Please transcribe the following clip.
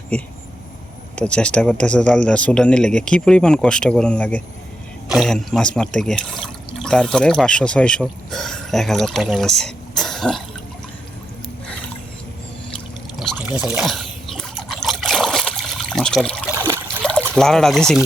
তো চেষ্টা করতেছে জালটা সুডানি লেগে কি পরিমাণ কষ্ট করুন লাগে দেখেন মাছ মারতে গিয়ে। তারপরে 500, 600, 1000 টাকা বেছে। মাছটা লাড়াটা দিছি।